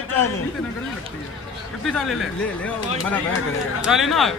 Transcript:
कितनी गर्मी लगती है, कितनी चाय ले ले? ले ले, मना मैं करेगा। चाय लेना है।